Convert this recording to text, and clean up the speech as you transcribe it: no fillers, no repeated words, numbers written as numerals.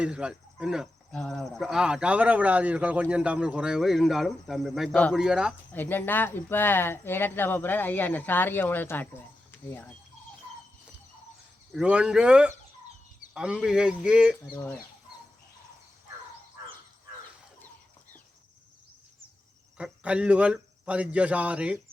என்ன தவற விடாதீர்கள். கொஞ்சம் தமிழ் குறைவு இருந்தாலும் தம்பி மைக்கா புரியடா. என்னன்னா இப்போ இடத்துல போகிறார் ஐயா, அந்த சாரியை உங்களுக்கு காட்டுவேன் ஐயா. இது வந்து அம்பிகைக்கு கல்லுகள் பதிஞ்ச சாரி.